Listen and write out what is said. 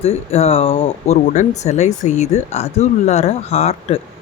ஒரு உடன் சிலை செய்து அது உள்ளார ஹார்ட்டு.